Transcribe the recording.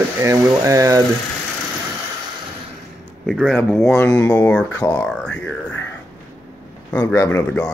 And we'll add, we grab one more car here. I'll grab another.